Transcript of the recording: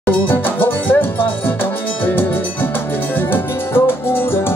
Você faz que não me vê, eu vivo te procurando.